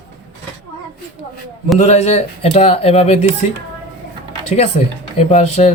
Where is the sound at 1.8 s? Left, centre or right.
Left.